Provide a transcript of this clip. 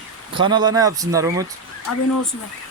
Kanala ne yapsınlar Umut? Abone olsunlar.